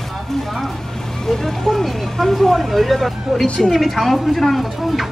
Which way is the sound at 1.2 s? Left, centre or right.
Centre.